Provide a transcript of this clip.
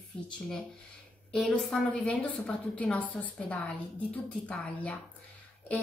Difficile e lo stanno vivendo soprattutto i nostri ospedali di tutta Italia.